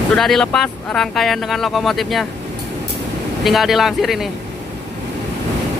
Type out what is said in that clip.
Sudah dilepas rangkaian dengan lokomotifnya. Tinggal dilangsir ini.